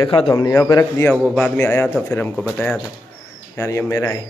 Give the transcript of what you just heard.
देखा तो हमने यहाँ पे रख दिया, वो बाद में आया था फिर हमको बताया था यार ये मेरा है।